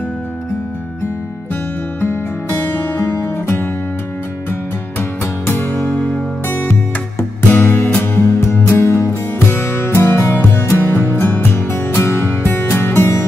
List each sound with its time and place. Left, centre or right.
1.5 s music: left